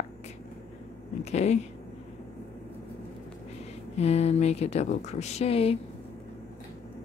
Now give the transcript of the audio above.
Okay, and make a double crochet.